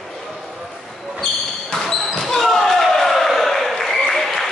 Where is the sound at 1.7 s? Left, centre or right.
Centre.